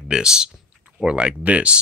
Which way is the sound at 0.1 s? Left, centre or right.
Centre.